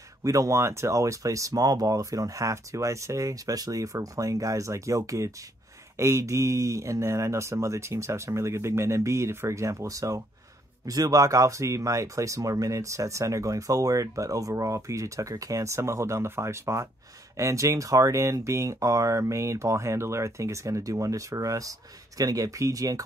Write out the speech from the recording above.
We don't want to always play small ball if we don't have to, I say, especially if we're playing guys like Jokic, AD, and then I know some other teams have some really good big men, Embiid, for example. So Zubac obviously might play some more minutes at center going forward, but overall, PJ Tucker can somewhat hold down the 5 spot. And James Harden being our main ball handler, I think is going to do wonders for us. He's going to get PG and